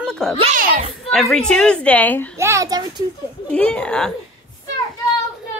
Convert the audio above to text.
Club. Yeah! Every Tuesday. Yeah, it's every Tuesday. Yeah.